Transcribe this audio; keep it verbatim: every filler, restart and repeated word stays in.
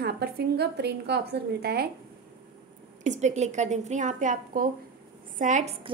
यहाँ पर फिंगरप्रिंट का ऑप्शन मिलता है, इस पर क्लिक कर देंगे। फिर यहाँ पे आपको सेट।